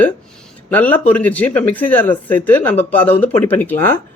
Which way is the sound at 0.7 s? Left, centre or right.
Centre.